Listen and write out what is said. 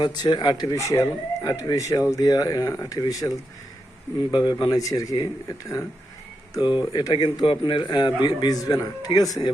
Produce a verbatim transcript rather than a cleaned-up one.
হচ্ছে artificial artificial দিয়ে artificial ভাবে বানাইছি আর কি এটা। তো এটা কিন্তু আপনার ভিজবে না, ঠিক আছে।